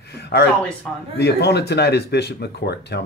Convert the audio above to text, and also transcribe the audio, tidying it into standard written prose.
All right. It's always fun. The opponent tonight is Bishop McCort. Tell